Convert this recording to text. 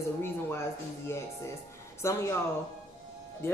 There's a reason why it's easy access. Some of y'all,